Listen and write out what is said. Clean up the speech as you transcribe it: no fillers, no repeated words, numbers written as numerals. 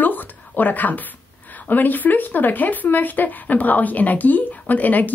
Flucht oder Kampf. Und wenn ich flüchten oder kämpfen möchte, dann brauche ich Energie und Energie.